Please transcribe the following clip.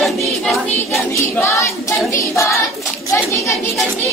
गंदी गंदी गंदी बात, गंदी बात, गंदी गंदी गंदी।